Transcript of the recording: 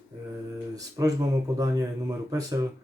Z prośbą o podanie numeru PESEL.